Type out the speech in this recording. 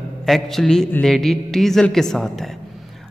Actually lady टीजल के साथ है।